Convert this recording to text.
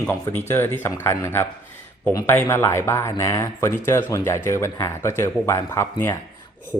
ของเฟอร์นิเจอร์ที่สำคัญนะครับ ผมไปมาหลายบ้านนะเฟอร์นิเจอร์ส่วนใหญ่เจอปัญหาก็เจอพวกบานพับเนี่ยโห